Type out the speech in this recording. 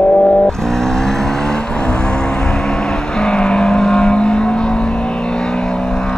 (no speech)